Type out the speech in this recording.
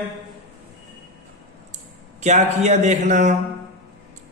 क्या किया देखना।